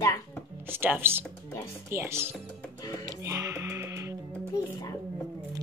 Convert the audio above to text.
Stuffs. Yes. Yes. Please stop.